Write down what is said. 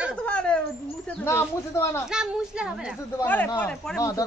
না মুছে দেবা না, না মুছলে হবে না, মুছে দেবা না, না।